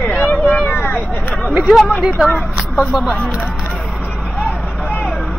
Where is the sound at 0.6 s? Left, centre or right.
Left.